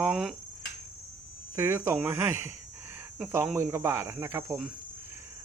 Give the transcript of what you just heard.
อง ซื้อส่งมาให้ ตั้ง20,000 กว่าบาทนะครับผม